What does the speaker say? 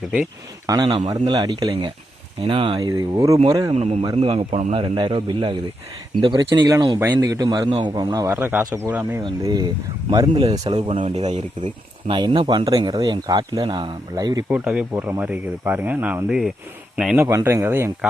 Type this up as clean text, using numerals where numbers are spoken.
இருக்குது. ஆனால் நான் மருந்தெல்லாம் அடிக்கலைங்க. ஏன்னா இது ஒரு முறை நம்ம மருந்து வாங்க போனோம்னா 2000 ரூபா பில் ஆகுது. இந்த பிரச்சனைக்கெல்லாம் நம்ம பயந்துக்கிட்டு மருந்து வாங்க போனோம்னா வர்ற காசை பூராமே வந்து மருந்தில் செலவு பண்ண வேண்டியதாக இருக்குது. நான் என்ன பண்ணுறேங்கிறத என் காட்டில் நான் லைவ் ரிப்போர்ட்டாகவே போடுற மாதிரி இருக்குது. பாருங்கள், நான் என்ன பண்ணுறேங்கிறத என்